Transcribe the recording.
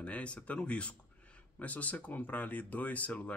Você está no risco. Mas se você comprar ali dois celulares